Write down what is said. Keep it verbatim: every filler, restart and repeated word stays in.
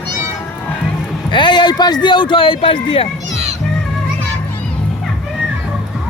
এই এই পাশ দিয়ে উঠো, এই পাশ দিয়ে।